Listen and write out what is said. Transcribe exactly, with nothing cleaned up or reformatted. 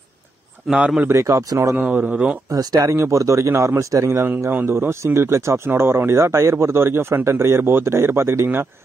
Normal break ஆப்ஷனோட தான் வரும். ஸ்டேரிங்கை பொறுத்த வரைக்கும் நார்மல் ஸ்டேரிங் தாங்க வந்து வரும். சிங்கிள் கிளச் ஆப்ஷனோட வர வண்டி தான். டயர் பொறுத்த வரைக்கும் front and rear both tyre பார்த்துக்கிட்டிங்கன்னா.